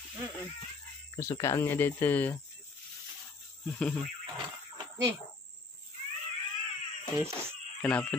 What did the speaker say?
Kesukaannya dia itu. Nih. Yes. Kenapa?